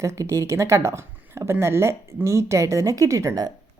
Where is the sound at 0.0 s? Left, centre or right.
Right.